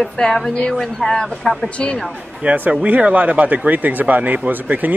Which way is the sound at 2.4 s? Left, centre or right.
Right.